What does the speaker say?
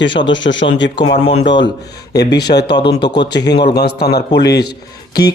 সদস্য সঞ্জীব কুমার মণ্ডল। এ বিষয়ে তদন্ত করছে হিঙ্গলগঞ্জ থানার পুলিশ। কী